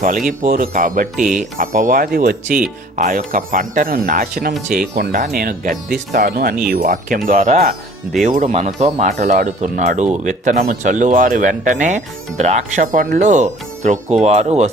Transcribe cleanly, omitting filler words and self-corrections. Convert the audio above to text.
తొలగిపోరు కాబట్టి అపవాది వచ్చి ఆ యొక్క పంటను నాశనం చేయకుండా నేను గద్దిస్తాను అని ఈ వాక్యం ద్వారా దేవుడు మనతో మాట్లాడుతున్నాడు. విత్తనము చల్లువారు వెంటనే ద్రాక్ష పండ్లు త్రొక్కువారు.